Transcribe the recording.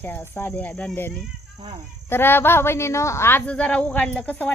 साध्या दांड्याने. तर भाऊ बहिणीनं, आज जरा उघडलं कसं.